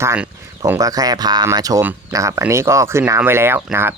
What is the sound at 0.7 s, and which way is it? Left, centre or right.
Speech, right.